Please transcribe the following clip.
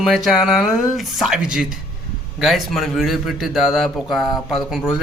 My channel Sai Vijith. Guys, మన video పెట్టి దాదాపు ఒక 11 రోజులు.